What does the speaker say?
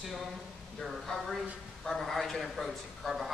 During recovery, carbohydrate and protein.